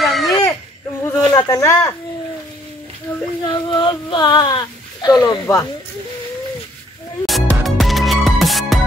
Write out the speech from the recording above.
আমি, তুমি বুঝো না তা না? আমি যাবো আব্বা। চলো আব্বা।